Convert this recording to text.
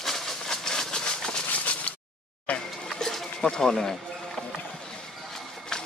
មកថតហ្នឹងហើយ។